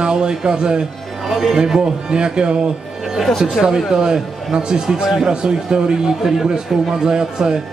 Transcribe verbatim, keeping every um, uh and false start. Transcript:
Lékaře nebo nějakého představitele nacistických rasových teorií, který bude zkoumat zajatce.